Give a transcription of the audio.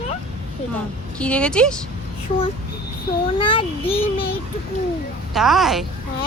কি দেখেছিস? সোনার ডিম এইটুকু। তাই? হ্যাঁ।